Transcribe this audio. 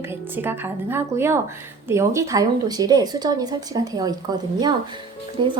배치가 가능하고요. 근데 여기 다용도실에 수전이 설치가 되어 있거든요. 그래서